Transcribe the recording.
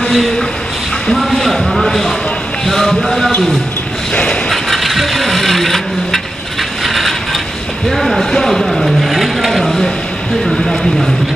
သမ္မတဌာနကြောင့် ဆရာတော်ဘုရားများကို ဆက်ကပ်လှူရန် ဘုရားနာကြွကြပါရန် လေးစားစွာနဲ့ ဖိတ်ခေါ်ပြုပါတယ်ခင်ဗျာ။